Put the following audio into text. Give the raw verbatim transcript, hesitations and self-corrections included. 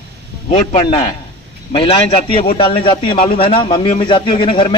Vote पड़ना है। महिलाएं जाती है वोट डालने जाती है, मालूम है ना? मम्मी उम्मी जाती होगी ना घर में।